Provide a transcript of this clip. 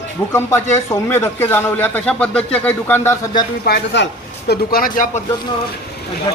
भूकंपाचे सौम्य धक्के जाणवले. तशा पद्धतीचे काही दुकानदार सध्या तुम्ही पाहत असाल तर दुकानात या पद्धतीनं.